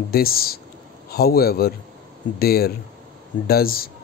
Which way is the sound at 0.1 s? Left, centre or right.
Left.